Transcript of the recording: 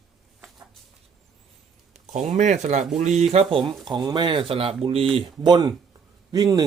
ของแม่สระบุรีครับผมของแม่สระบุรีบน วิ่ง